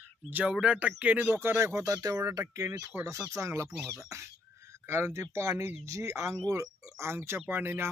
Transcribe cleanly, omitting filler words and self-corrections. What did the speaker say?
जेवढ्या टक्क्यांनी धोकादायक होता तेवढ्या टक्क्यांनी थोडासा चांगला पण होता, कारण ते पाणी जी आंघोळ अंगच्या पाण्याने.